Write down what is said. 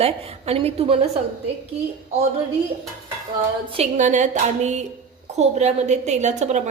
आणि मी तुम्हाला सांगते की ऑलरेडी शेंगदाण्यात आणि खोबऱ्यामध्ये तेलाचं प्रमाण.